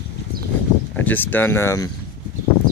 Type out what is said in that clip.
I just done.